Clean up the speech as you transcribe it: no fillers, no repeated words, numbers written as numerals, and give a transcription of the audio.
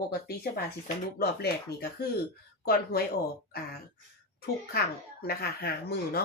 ปกติชบาสิสรุปรอบแรกนี่ก็คือก่อนหวยออก ทุกครั้งนะคะ5 มื้อเนาะ